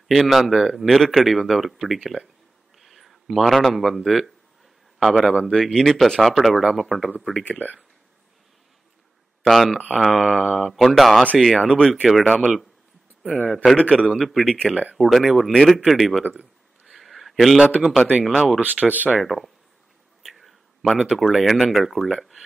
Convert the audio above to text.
ஏன்னா அந்த நெருக்கடி வந்து அவருக்கு பிடிக்கல. மரணம் வந்து அவரை வந்து இனிப்பை சாப்பிட விடாம பண்றது பிடிக்கல. தான் கொண்ட ஆசையை அனுபவிக்க விடாமல் தடுக்கிறது வந்து பிடிக்கல. உடனே ஒரு நெருக்கடி வருது. எல்லாத்துக்கும் பார்த்தீங்கன்னா ஒரு ஸ்ட்ரெஸ் ஆயிடும் மனத்துக்குள்ள, எண்ணங்களுக்குள்ள.